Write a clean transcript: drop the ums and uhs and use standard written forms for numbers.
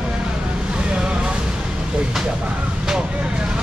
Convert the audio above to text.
过一下吧。